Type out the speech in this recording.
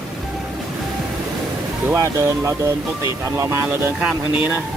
ถือว่าเดินเราเดินปกติตอนเรามาเราเดินข้ามทางนี้นะ